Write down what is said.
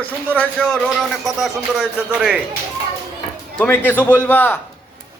সুন্দর হয়েছে ওর অনেক কথা সুন্দর হয়েছে জোরে। তুমি কিছু বলবা?